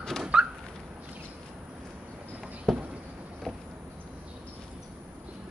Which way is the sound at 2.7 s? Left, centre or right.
Centre.